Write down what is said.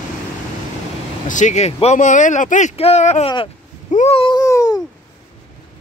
Así que vamos a ver la pesca. ¡Uh!